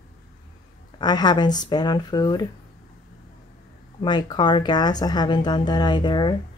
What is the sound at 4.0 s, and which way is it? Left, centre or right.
A woman's voice, centre.